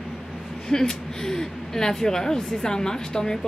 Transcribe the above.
La fureur, si ça marche, tant mieux pour.